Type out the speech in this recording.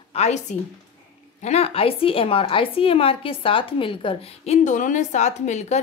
IC है ना, ICMR के साथ मिलकर, इन दोनों ने साथ मिलकर।